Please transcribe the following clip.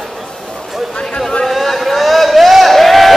그래.